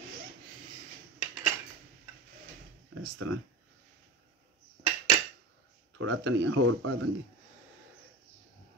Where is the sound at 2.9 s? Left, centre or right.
Right.